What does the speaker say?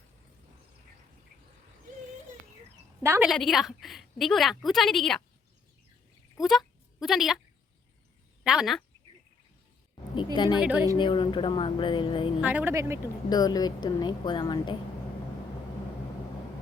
దామెలా దిగిరా, దిగురా, కూర్చొని దిగిరా, కూర్చో, కూర్చొని దిగిరా, రావన్నా. ఇక్కడనైతే ఏం దేవుడు ఉంటాడో మాకు కూడా తెలియదు. ఆడ కూడా బయట పెట్టుంది. డోర్లు పెట్టున్నాయి పోదామంటే.